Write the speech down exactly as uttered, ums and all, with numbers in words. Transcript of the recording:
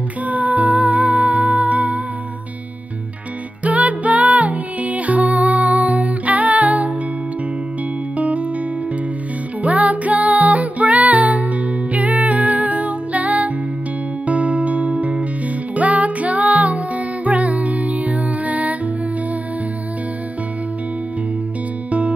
Goodbye, home, and welcome, brand new land. Welcome, brand new land.